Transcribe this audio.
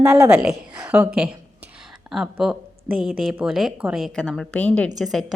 നല്ലതല്ലേ? ഓക്കെ, അപ്പോൾ ഇതേപോലെ കുറേയൊക്കെ നമ്മൾ പെയിന്റ് അടിച്ച് സെറ്റ്.